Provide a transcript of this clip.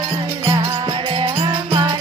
कल्याण।